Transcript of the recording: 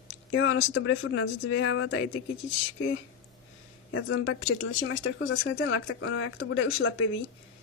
Jo, ono se to bude furt nadzdvihávat, tady ty kytičky. Já to tam pak přitlačím, až trochu zaschne ten lak, tak ono, jak to bude už lepivý.